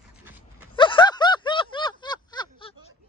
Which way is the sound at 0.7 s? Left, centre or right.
Centre.